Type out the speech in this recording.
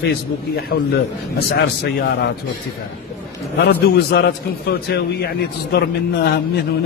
فيسبوكية حول أسعار السيارات وارتفاعها. ردوا وزارتكم فتاوي يعني تصدر من هنا.